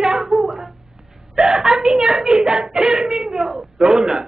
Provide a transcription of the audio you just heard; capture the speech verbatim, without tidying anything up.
À rua. A minha vida terminou. Dona,